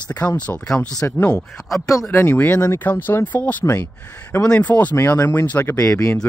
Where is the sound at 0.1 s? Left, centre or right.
Left.